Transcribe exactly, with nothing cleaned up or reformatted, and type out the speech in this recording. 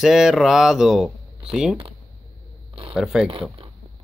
Cerrado, ¿sí? Perfecto.